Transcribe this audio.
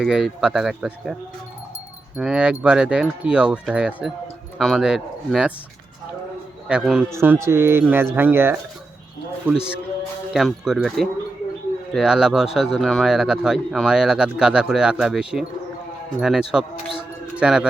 এই পাতা কাটবে আজকে। একবারে দেখেন কি অবস্থা হয়ে গেছে আমাদের ম্যাচ। এখন শুনছি ম্যাচ ভাঙ্গে পুলিশ ক্যাম্প করবে এটি। তো আল্লাহ ভরসার জন্য আমার এলাকাতে হয়। আমার এলাকাত গাঁজা করে আঁকড়া বেশি, এখানে সব চেনা।